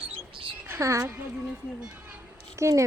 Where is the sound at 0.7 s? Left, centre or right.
Right.